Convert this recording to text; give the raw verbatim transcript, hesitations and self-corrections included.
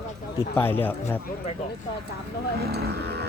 ติดป้ายแล้วนะครับ ต่อสามร้อย